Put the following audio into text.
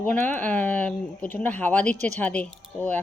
না, প্রচণ্ড হাওয়া দিচ্ছে ছাদে, তো।